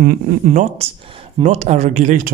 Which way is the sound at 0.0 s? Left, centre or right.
Right.